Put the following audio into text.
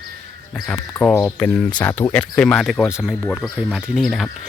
นะครับ ก็เป็นสาธุเอสเคยมาแต่ก่อนสมัยบวชก็เคยมาที่นี่นะครับ